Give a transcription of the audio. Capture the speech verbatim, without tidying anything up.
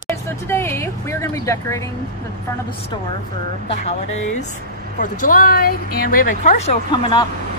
So today we are gonna be decorating the front of the store for the holidays, fourth of July, and we have a car show coming up.